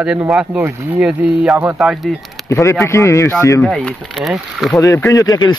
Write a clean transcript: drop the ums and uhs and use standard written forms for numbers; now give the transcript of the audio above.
Fazer no máximo 2 dias e a vantagem de fazer pequenininho o silo. É isso, hein? Eu fazer, porque ainda tem aquele.